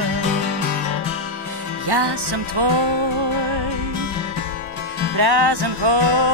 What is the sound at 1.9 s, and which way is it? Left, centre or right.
Music, right.